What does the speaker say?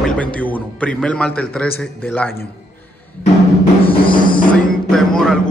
2021, primer martes 13 del año. Sin temor alguno.